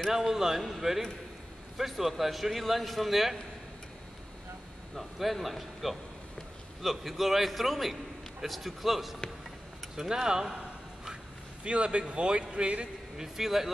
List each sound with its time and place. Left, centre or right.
0.1 s a man's voice: centre
4.9 s a man's voice: centre
9.9 s a man's voice: centre
11.6 s speech: right
13.2 s a man's voice: centre